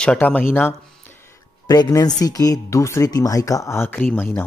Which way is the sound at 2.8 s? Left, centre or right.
Left.